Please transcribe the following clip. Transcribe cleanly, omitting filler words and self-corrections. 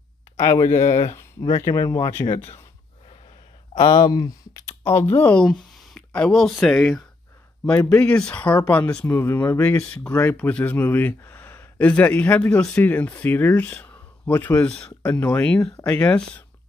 I would recommend watching it. Although, I will say, my biggest harp on this movie, my biggest gripe with this movie, is that you had to go see it in theaters, which was annoying, I guess.